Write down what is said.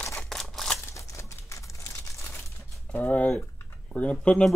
All right, we're going to put number